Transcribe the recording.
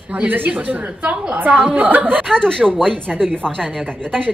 你的意思就是脏了，脏了。它就是我以前对于防晒的那个感觉，但是。